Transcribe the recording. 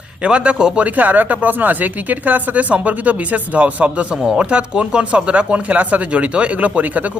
এবার দেখো, পরীক্ষায় আরও একটা প্রশ্ন আছে, ক্রিকেট খেলার সাথে সম্পর্কিত বিশেষ শব্দসমূহ, অর্থাৎ কোন কোন শব্দটা কোন খেলার সাথে জড়িত, এগুলো পরীক্ষাতে খুব